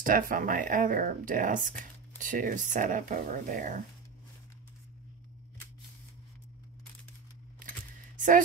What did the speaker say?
Stuff on my other desk to set up over there. So it's